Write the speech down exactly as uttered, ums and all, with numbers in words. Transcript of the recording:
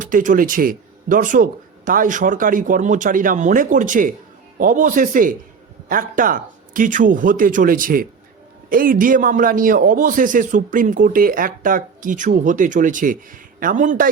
বসতে চলেছে। দর্শক, তাই সরকারি কর্মচারীরা মনে করছে অবশেষে একটা কিছু হতে চলেছে। এই ডিএ মামলা নিয়ে অবশেষে সুপ্রিম কোর্টে একটা কিছু হতে চলেছে, এমনটাই।